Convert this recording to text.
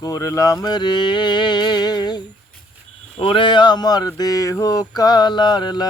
করলাম রে, ওরে আমার দেহ কালার।